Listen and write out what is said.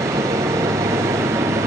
(no speech)